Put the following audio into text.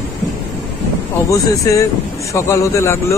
অবশেষে সকাল হতে লাগলো।